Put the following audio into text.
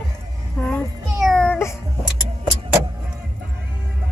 I'm scared.